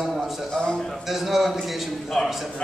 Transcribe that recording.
There's no indication that you said.